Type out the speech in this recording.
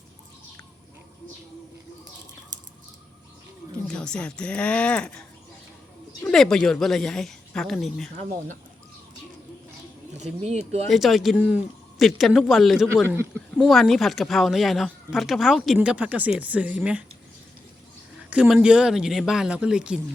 กินข้าวแซ่บแท้ มันได้ประโยชน์บ่ละยายผักกันอีกเนี่ย หาหมอนะ สิมีตัว ยายจอยกินติดกันทุกวันเลยทุกคน เมื่อวานนี้ผัดกะเพรานะยายเนาะผัดกะเพรากินกับผักเกษตรเสยไหม คือมันเยอะนะอยู่ในบ้านเราก็เลยกิน